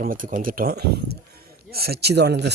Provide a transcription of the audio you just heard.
ஆசிரமத்துக்கு வந்துட்டோம். சச்சிதானந்த.